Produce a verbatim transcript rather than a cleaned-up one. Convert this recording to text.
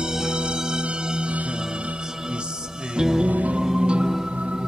God is angry.